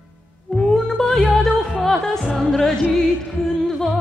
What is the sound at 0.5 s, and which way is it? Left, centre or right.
Music, centre.